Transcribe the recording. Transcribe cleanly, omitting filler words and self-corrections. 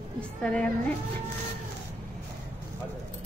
इस तरह हमने।